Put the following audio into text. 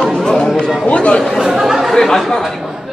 어디? 그래, 마지막 아닌가?